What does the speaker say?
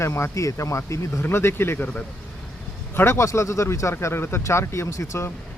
माती आहे त्या मातीने धरणं देखील हे करतात. खडकवासलाचा जर विचार करायला तर 4 TMCचं.